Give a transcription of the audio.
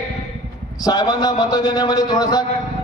साहेबांना मतं देण्यामध्ये थोडासा.